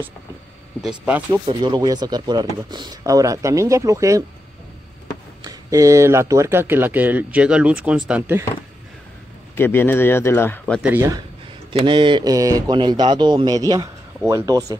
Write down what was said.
Despacio, pero yo lo voy a sacar por arriba. Ahora, también ya aflojé la tuerca, que la que llega luz constante, que viene de allá de la batería. Tiene con el dado media o el 12.